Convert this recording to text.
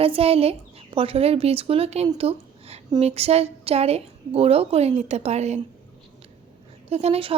চাইলে পটলের বীজগুলো কিন্তু মিক্সার জারে গুঁড়োও করে নিতে পারেন। তো এখানে সব।